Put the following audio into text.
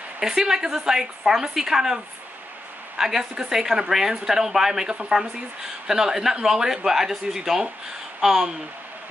It seemed like it's this like pharmacy kind of, I guess you could say, kind of brands, which I don't buy makeup from pharmacies. Which I know there's nothing wrong with it, but I just usually don't.